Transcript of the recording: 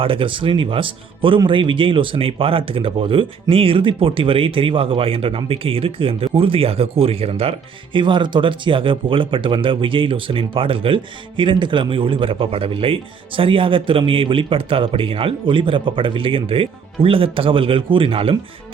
பாடகர் ஸ்ரீனிவாஸ் ஒருமுறை விஜய் லோசனை பாராட்டுகின்ற போது நீ இறுதிப் போட்டி வரை தெரிவாகவா என்ற நம்பிக்கை இருக்கு என்று உறுதியாக கூறியிருந்தார். இவ்வாறு தொடர்ச்சியாக புகழப்பட்டு வந்த விஜய் லோசனின் பாடல்கள் 2 கிழமை ஒளிபரப்பப்படவில்லை. சரியாக திறமையை வெளிப்படுத்தாதபடியினால் ஒளிபரப்பப்படவில்லை என்று உள்ளக தகவல்கள் கூறினாலும்